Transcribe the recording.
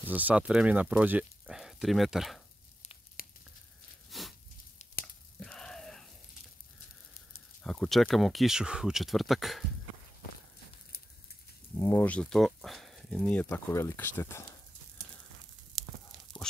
Za sat vremena prođe 3 metara. Ako čekamo kišu u četvrtak, možda to i nije tako velika šteta.